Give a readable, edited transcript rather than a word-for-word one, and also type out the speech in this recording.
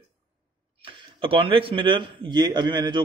A convex mirror, ये अभी मैंने जो